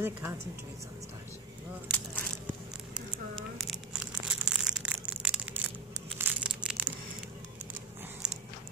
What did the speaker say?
Really concentrates on stuff. She loves that. Uh-huh.